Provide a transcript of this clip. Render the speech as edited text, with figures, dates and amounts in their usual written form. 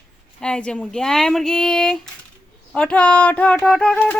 এই যে মুরগি, এই মুরগি, ওঠো ওঠো ওঠো ওঠো ওঠো।